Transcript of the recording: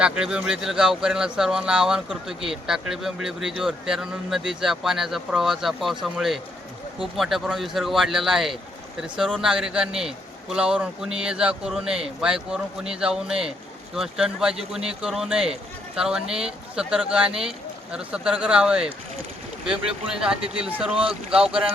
टाकळी बेंबळीतील गावकऱ्यांना सर्वांना आवाहन करतो की टाकळी बेंबळी ब्रिजवर तेरणा नदीचा पाण्याचा प्रवाहाचा पावसामुळे खूप मोठ्या प्रमाणात विसर्ग वाढलेला आहे. तरी सर्व नागरिकांनी पुलावरून कुणी ये जा करू नये, बाईकवरून कुणी जाऊ नये किंवा स्टंटबाजी कुणी करू नये. सर्वांनी सतर्क आणि सतर्क राहावे. बेंबळी पुणे हद्दीतील सर्व गावकऱ्यांना.